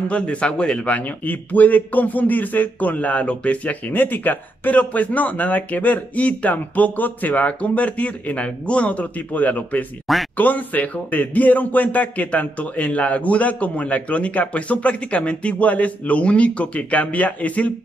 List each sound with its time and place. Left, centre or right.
0.1 s speech: left
3.9 s speech: left